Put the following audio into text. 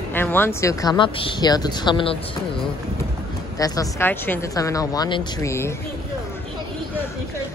And once you come up here to Terminal 2, there's a SkyTrain to Terminal 1 and 3.